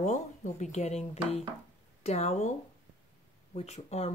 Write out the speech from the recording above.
You'll be getting the dowel, which arm.